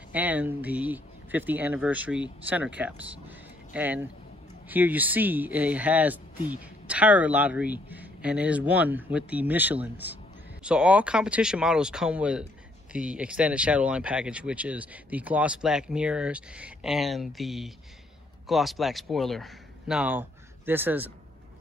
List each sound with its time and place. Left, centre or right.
0.1 s speech: centre